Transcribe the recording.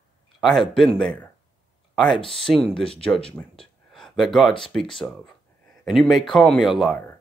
I have been there. I have seen this judgment that God speaks of. And you may call me a liar.